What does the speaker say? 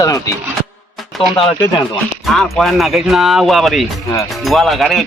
তখন তাহলে কে জানে তোমার? আর কয়েন না গেছ না উয়া বাড়ি। হ্যাঁ। উয়ালা গাড়ি।